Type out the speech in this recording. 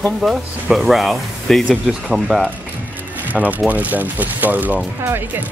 Converse. But Ralph, these have just come back and I've wanted them for so long. How you get